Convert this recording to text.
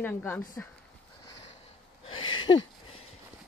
Kanssa.